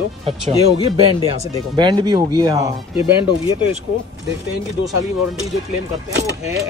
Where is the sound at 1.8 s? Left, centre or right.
Centre.